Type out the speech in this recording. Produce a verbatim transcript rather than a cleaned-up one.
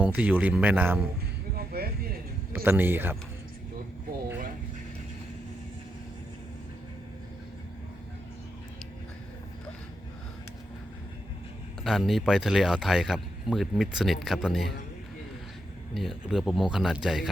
งที่อยู่ริมแม่น้ำ ปัตตานีครับ ด้านนี้ไปทะเลอ่าวไทยครับ มืดมิดสนิทครับตอนนี้ นี่เรือประมงขนาดใหญ่ครับ